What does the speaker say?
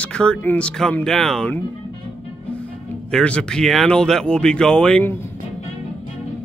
Curtains come down, there's a piano that will be going.